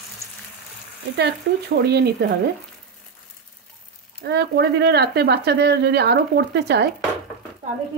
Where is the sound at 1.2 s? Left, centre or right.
Right.